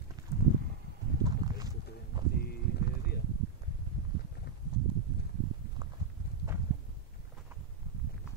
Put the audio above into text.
Ito si Mary ah.